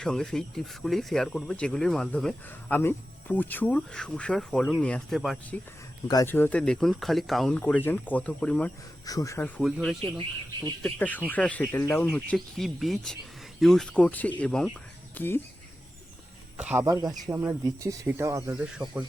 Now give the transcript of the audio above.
সঙ্গে সেই টিপসগুলি শেয়ার করবো যেগুলির মাধ্যমে আমি প্রচুর শসার ফলন নিয়ে আসতে পারছি। গাছগুলোতে দেখুন, খালি কাউন্ট করে যান কত পরিমাণ শসার ফুল ধরেছে এবং প্রত্যেকটা শসা সেটেল ডাউন হচ্ছে, কি বীজ ইউজ করছি এবং কি খাবার গাছে আমরা দিচ্ছি সেটাও আপনাদের সকল।